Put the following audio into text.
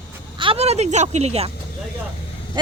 আবার ওদিক যাও কি লিগা?